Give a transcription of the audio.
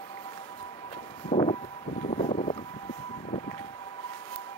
(no speech)